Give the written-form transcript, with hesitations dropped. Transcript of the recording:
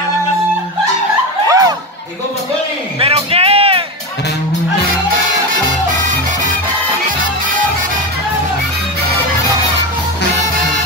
Mi compa Tony. ¿Pero qué?